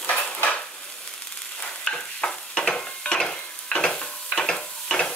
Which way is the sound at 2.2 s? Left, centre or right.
Centre.